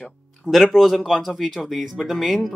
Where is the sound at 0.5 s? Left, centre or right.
Centre.